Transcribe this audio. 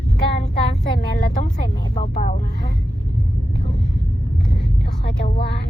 การใส่แมสเราต้องใส่แมสเบาๆนะคะ เดี๋ยวคอยจะว่า